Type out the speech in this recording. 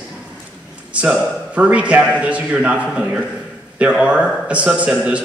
So, for a recap, for those of you who are not familiar, there are a subset of those